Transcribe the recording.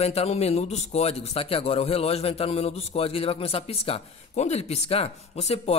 Vai entrar no menu dos códigos, tá? Que agora o relógio vai entrar no menu dos códigos e ele vai começar a piscar. Quando ele piscar, você pode